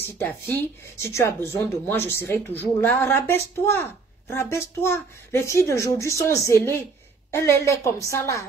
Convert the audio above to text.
Ta fille, si tu as besoin de moi, je serai toujours là. Rabaisse-toi, rabaisse-toi. Les filles d'aujourd'hui sont zélées. Elle est comme ça là.